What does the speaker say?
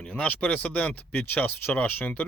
Наш президент під час вчорашнього інтерв'ю.